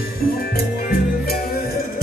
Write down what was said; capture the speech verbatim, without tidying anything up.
No puede ser.